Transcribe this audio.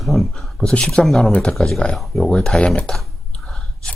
벌써 13나노미터까지 가요. 요거의 diameter.